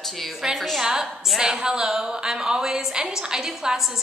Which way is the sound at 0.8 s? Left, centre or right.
Centre.